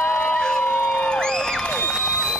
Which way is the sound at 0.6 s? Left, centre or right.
Left.